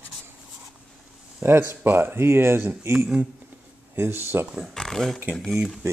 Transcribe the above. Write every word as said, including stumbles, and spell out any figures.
That Spot, he hasn't eaten his supper. Where can he be?